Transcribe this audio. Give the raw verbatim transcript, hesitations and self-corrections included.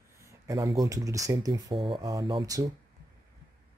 And I'm going to do the same thing for, uh, num two.